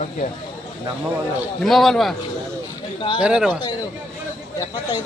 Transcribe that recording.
ನಿಮ್ಮವಲ್ವಾ? ಬೇರೆಯವ? 75.